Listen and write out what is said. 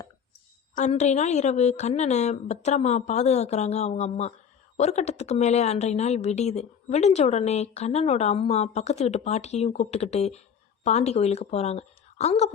அன்றைய நாள் இரவு கண்ணனை பத்திரமா பாதுகாக்கிறாங்க அவங்க அம்மா. ஒரு கட்டத்துக்கு மேலே அன்றைய நாள் விடியுது. விடிஞ்ச உடனே கண்ணனோட அம்மா பக்கத்து வீட்டு பாட்டியையும் கூப்பிட்டுக்கிட்டு பாண்டி கோயிலுக்கு போகிறாங்க. அங்கே.